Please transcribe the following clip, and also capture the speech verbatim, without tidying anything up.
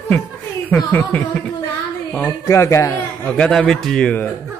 Oke, agak, oke tak video.